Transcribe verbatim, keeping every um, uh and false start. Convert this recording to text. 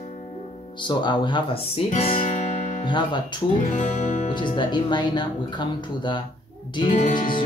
So uh, we have a six, we have a two, which is the E minor. We come to the D, which is